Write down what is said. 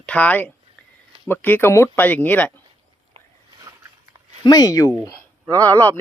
ท้าย เมื่อกี้ก็มุดไปอย่างนี้แหละ ไม่อยู่แล้วรอบ